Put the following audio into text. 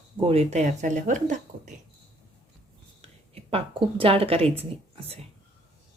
गोळे तयार झाल्यावर दाखवते. हे पाक खूप जाड करायचं नाही असं आहे.